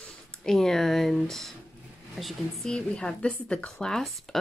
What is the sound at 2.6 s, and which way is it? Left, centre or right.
Speech, centre.